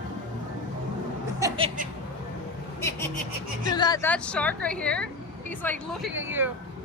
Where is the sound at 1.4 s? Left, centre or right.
Centre.